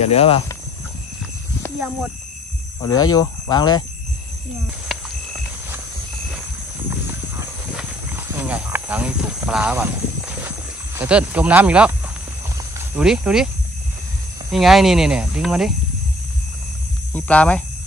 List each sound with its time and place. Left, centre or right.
0.0 s speech: centre
2.8 s speech: centre
7.1 s horse: centre
11.0 s speech: centre
12.9 s speech: centre
14.5 s speech: centre
17.1 s speech: centre